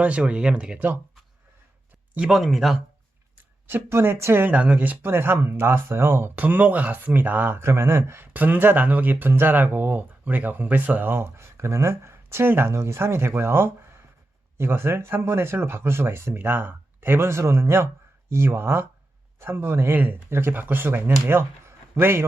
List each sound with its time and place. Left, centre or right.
0.0 s speech: right
2.3 s speech: centre
3.3 s a sound: right
3.8 s speech: right
4.4 s speech: right
5.1 s speech: right
6.3 s speech: right
7.7 s speech: right
8.3 s speech: right